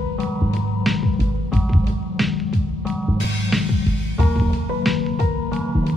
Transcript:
(no speech)